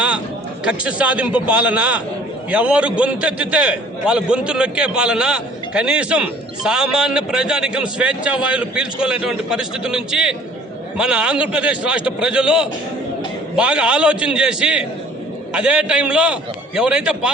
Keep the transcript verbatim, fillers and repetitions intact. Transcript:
కక్ష సాధింపు పాలన, ఎవరు గొంతెత్తితే వాళ్ళ గొంతు నొక్కే పాలన, కనీసం సామాన్య ప్రజానికం స్వేచ్ఛా వాయువులు పీల్చుకోలేనటువంటి పరిస్థితి నుంచి మన ఆంధ్రప్రదేశ్ రాష్ట్ర ప్రజలు బాగా ఆలోచన చేసి, అదే టైంలో ఎవరైతే.